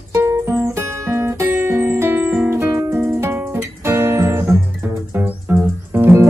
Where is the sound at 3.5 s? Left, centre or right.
Right.